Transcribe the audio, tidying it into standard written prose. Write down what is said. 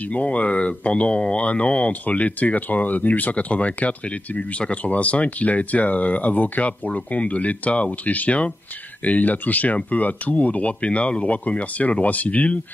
Pendant un an, entre l'été 1884 et l'été 1885, il a été avocat pour le compte de l'État autrichien et il a touché un peu à tout, au droit pénal, au droit commercial, au droit civil.